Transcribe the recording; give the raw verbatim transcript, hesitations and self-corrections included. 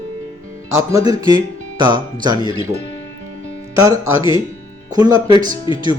আপনাদেরকে তা জানিয়ে দিব। তার আগে খুলনা পেটস ইউটিউব।